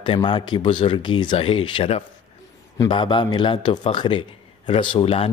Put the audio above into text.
फातिमा की बुजुर्गी ज़हे शरफ, बाबा मिला तो फ़ख्रे रसूलान।